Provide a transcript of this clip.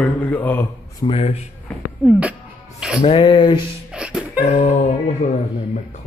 Look at Smash. Smash. What's her last name?